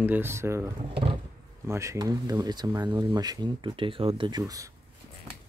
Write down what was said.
This machine, it's a manual machine to take out the juice.